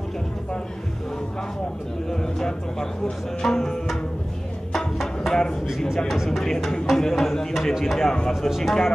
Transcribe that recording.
Ceea ce după cam o chiar pe parcurs, chiar simțeam că sunt prieten cu el în timp ce citeam. La sfârșit chiar.